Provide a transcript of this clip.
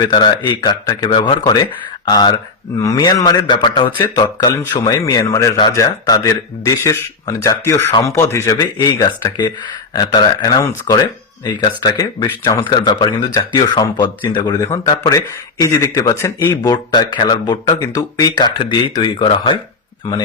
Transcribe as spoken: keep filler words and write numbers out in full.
তারা এই কাঠটাকে ব্যবহার করে। আর মিয়ানমারের ব্যাপারটা হচ্ছে, তৎকালীন সময়ে মিয়ানমারের রাজা তাদের দেশের মানে জাতীয় সম্পদ হিসেবে এই গাছটাকে তারা অ্যানাউন্স করে। এই গাছটাকে বেশ চমৎকার ব্যাপার কিন্তু, জাতীয় সম্পদ চিন্তা করে দেখুন। তারপরে এই যে দেখতে পাচ্ছেন এই বোর্ডটা, খেলার বোর্ডটাও কিন্তু এই কাঠ দিয়েই তৈরি করা হয়, মানে।